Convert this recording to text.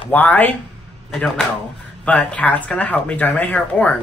Why? I don't know. But Kat's gonna help me dye my hair orange.